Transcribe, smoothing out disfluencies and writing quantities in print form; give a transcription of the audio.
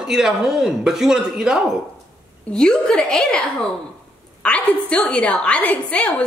Eat at home, but you wanted to eat out. You could have ate at home. I could still eat out. I didn't say I was.